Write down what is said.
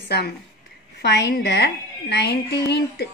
Sum. Find the 19th.